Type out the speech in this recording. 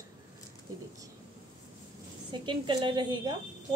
ये देखिए second colour रहेगा।